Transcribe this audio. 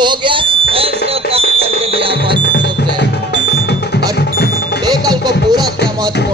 हो गया, डिफेंस ने काम करके दिया महत्वपूर्ण रूप से और टेकल को पूरा किया महत्वपूर्ण।